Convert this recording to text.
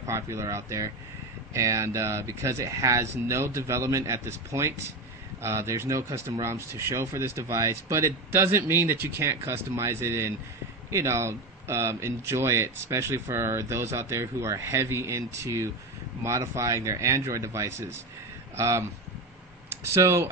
Popular out there, and because it has no development at this point, there's no custom ROMs to show for this device, but it doesn't mean that you can't customize it and, you know, enjoy it, especially for those out there who are heavy into modifying their Android devices. So